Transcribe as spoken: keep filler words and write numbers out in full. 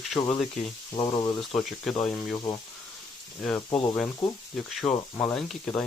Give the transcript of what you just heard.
Якщо великий лавровий листочок, кидаємо його половинку, якщо маленький, кидаємо.